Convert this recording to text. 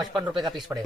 55 रुपए का पीस पड़ेगा।